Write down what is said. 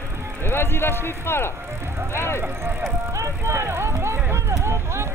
Et vas-y, lâche les freins là. Allez.